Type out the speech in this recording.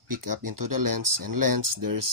Pick up into the lens, and lens there's